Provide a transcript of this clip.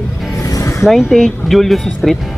98 Julius Street.